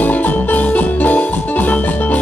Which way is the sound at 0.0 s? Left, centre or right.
Left.